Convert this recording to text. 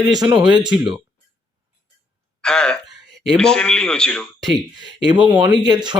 হয়েছিল। হ্যাঁ, এবং রিসেন্টলি হয়েছিল। ঠিক, এবং অনিকেত।